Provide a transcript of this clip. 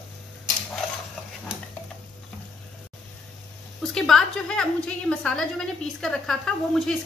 उसके बाद जो है अब मुझे ये मसाला जो मैंने पीस कर रखा था वो मुझे।